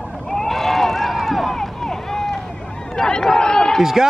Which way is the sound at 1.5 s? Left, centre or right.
Centre.